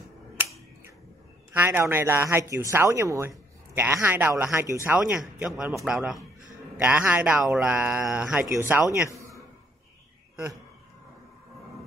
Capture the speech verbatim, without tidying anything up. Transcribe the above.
Hai đầu này là hai triệu sáu nha mọi người. Cả hai đầu là hai triệu sáu nha, chứ không phải một đầu đâu. Cả hai đầu là hai triệu sáu nha.